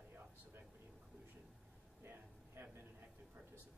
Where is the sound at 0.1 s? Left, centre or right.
Right.